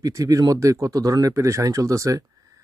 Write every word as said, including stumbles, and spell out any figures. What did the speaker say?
পৃথিবীর মধ্যে কত ধরনের পেরেশানি চলতেছে।